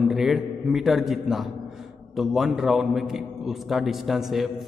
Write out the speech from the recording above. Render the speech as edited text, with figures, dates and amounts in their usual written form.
Metre जितना। तो one round में उसका डिस्टेंस है।